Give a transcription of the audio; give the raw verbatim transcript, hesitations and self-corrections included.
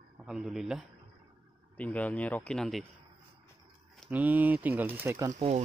Alhamdulillah, tinggal nyerokin nanti. Ini tinggal sisaikan pohon.